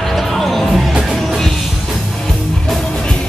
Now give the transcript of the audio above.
Come with me.